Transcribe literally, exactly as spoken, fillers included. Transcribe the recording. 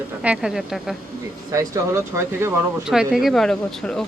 এক হাজার টাকা। জি, সাইজটা হলো ছয় থেকে বারো বছর। ছয় থেকে বারো বছর।